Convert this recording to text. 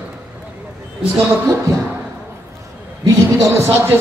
इसका मतलब क्या? बीजेपी तो हमें साथ।